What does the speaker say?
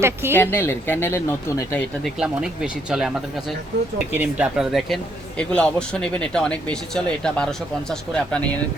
এটা কি? ক্যানেলের নতুন, এটা দেখলাম অনেক বেশি চলে আমাদের কাছে। ক্রিমটা আপনারা দেখেন, এগুলো অবশ্যই নেবেন, এটা অনেক বেশি চলে। এটা 1250 করে আপনারা নিয়ে।